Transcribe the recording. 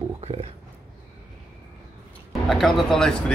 Boca. A cauda tá lá.